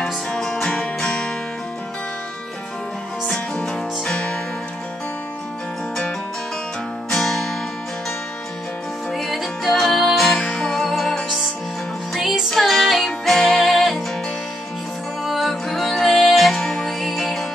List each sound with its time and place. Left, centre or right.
0.0 s music: centre
3.3 s music: centre
7.1 s music: centre
9.1 s music: centre
10.4 s music: centre
10.8 s music: centre
15.2 s music: centre